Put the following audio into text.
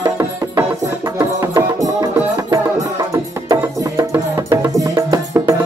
(no speech)